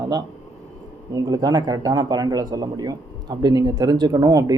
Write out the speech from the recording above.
தான் உங்களுக்கான கரெக்டான பலன்களை சொல்ல முடியும். அப்படி நீங்கள் தெரிஞ்சுக்கணும்.